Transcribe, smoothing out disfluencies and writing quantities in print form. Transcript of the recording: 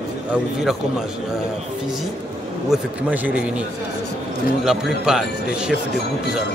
À Uvira comme à Fizi, où effectivement j'ai réuni la plupart des chefs de groupes armés.